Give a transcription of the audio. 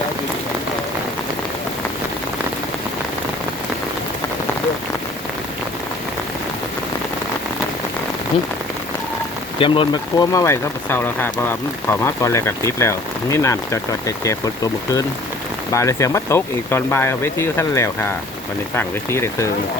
เตรียมรถแมคโครมาไว้ครับเช้าแล้วค่ะเพราะว่ามันเข้ามาตอนแรกก็ติดแล้วมีน้ำจอดๆแจๆฝนตกเมื่อคืน บ่ายเลยเสียงมาตกอีกตอนบ่ายเอาเวทีท่านแล้วค่ะวันนี้ตั้งเวทีได้คือ